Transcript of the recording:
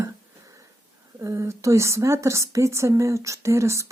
Той светр спицями 4.